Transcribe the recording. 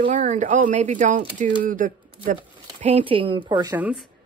Learned, oh, maybe don't do the painting portions.